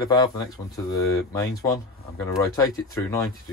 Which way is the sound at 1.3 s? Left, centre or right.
Centre.